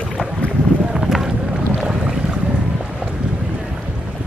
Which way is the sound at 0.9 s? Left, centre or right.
Centre.